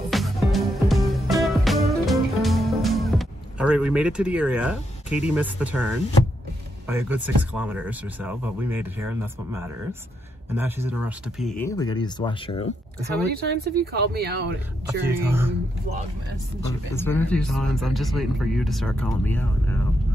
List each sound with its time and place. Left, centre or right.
0.1 s music: centre
6.9 s speech: centre
13.3 s speech: right
15.0 s speech: centre
16.6 s speech: centre